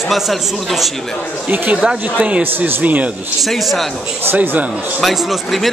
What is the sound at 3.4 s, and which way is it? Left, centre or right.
Speech, centre.